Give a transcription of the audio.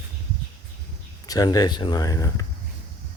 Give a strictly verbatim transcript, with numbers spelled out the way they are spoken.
Chandesa Nayanar.